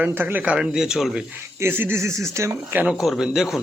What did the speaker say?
থাকলে কারেন্ট দিয়ে চলবে। AC DC system কেন করবেন? দেখুন।